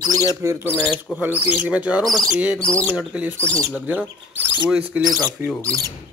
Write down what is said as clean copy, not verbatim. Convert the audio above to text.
लिया फिर तो मैं इसको हल्की सी, मैं चाह रहा हूँ बस 1-2 मिनट के लिए इसको धूप लग जाए ना, वो इसके लिए काफ़ी होगी।